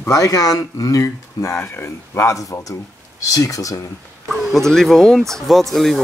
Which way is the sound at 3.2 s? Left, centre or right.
Left.